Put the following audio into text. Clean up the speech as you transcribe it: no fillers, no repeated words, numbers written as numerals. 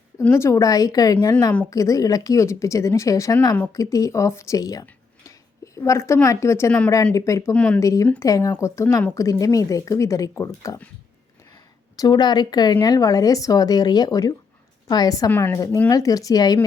ഒന്ന് ചൂടായി കഴിഞ്ഞാൽ നമുക്കിത് ഇളക്കി യോജിപ്പിച്ചതിന് ശേഷം നമുക്ക് തീ ഓഫ് ചെയ്യാം. വറുത്ത് മാറ്റി വെച്ച നമ്മുടെ അണ്ടിപ്പരിപ്പും മുന്തിരിയും തേങ്ങാക്കൊത്തും നമുക്കിതിന്റെ മീതേക്ക് വിതറിക്കൊടുക്കാം. ചൂടാറിക്കഴിഞ്ഞാൽ വളരെ സ്വാദേറിയ ഒരു പായസമാണിത്. നിങ്ങൾ തീർച്ചയായും.